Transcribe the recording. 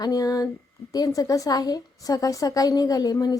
आणि त्यांचं कसं आहे, सकाळी सकाळी निघाले म्हणे.